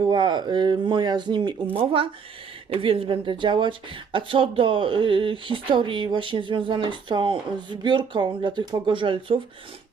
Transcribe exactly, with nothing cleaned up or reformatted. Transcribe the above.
Była y, moja z nimi umowa, więc będę działać. A co do y, historii właśnie związanej z tą zbiórką dla tych pogorzelców,